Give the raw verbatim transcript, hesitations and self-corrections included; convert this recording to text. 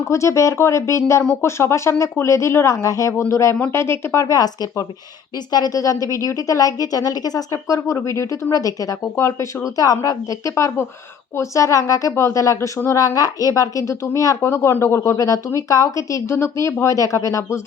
খুঁজে বের করে বৃন্দার মুখোশ সবার সামনে খুলে দিল রাঙ্গা। হ্যাঁ বন্ধুরা, এমনটাই দেখতে পারবে আজকের পর্বে। বিস্তারিত জানতে ভিডিওটিতে লাইক দিয়ে চ্যানেলটিকে সাবস্ক্রাইব করে পুরো ভিডিওটি তোমরা দেখতে থাকো। গল্পের শুরুতে আমরা দেখতে পারবো কোচার রাঙ্গাকে বলতে লাগলো, শোনো রাঙ্গা, এবার কিন্তু তুমি আর কোনো গন্ডগোল করবে না, তুমি কাউকে তীর ধনুক নিয়ে ভয় দেখাবে না, বুঝতে।